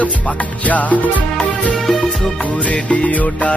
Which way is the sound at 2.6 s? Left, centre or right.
Left.